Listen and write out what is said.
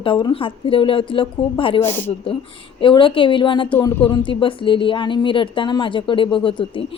पोटावरून हात फिरवल्यावर तिला खूप भारी वाटत होतं. एवढं केविलवाणं तोंड करून ती बसलेली आणि मी रडताना माझ्याकडे बघत होती.